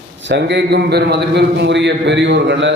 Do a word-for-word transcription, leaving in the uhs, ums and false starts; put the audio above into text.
சங்கைக்கும் பெரும் மதிப்பிற்கும் உரிய பெரியோர்களை.